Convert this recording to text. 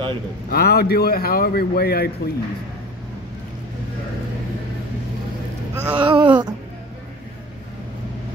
Side of it. I'll do it however way I please.